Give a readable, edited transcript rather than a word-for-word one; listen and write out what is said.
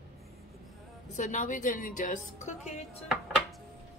So now we're going to just cook it.